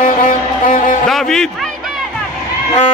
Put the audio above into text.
Dawid!